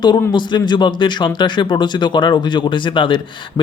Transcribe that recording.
তরুণ মুসলিম যুবকদের সন্ত্রাসে প্ররোচিত করার অভিযোগ উঠেছে তাদের।